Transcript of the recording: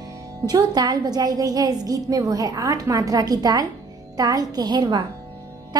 जो ताल बजाई गई है इस गीत में वो है 8 मात्रा की ताल, ताल कहरवा।